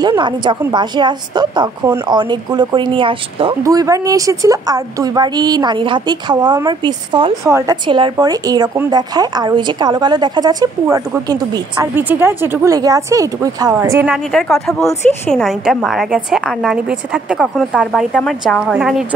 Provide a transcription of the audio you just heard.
নানি যখন বাসে আসতো তখন অনেকগুলো করে নিয়ে আসতো। দুইবার নিয়ে এসেছিল আর দুইবারই নানির হাতেই খাওয়া আমার পিস ফল। ফলটা ছেলার পরে এইরকম দেখায়, আর ওই যে কালো কালো দেখা যাচ্ছে পুরাটুকু কিন্তু বীজ, আর বীজের গায়ে যেটুকু লেগে আছে এইটুকুই খাওয়ার। যে নানিটার কথা বলছি সেই নানিটা মারা গেছে, আর নানি বেঁচে থাকতে কখনো তার বাড়িতে আমার যাওয়া হয়। নানির।